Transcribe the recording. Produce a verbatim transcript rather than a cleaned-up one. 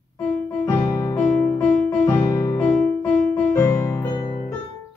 (no speech)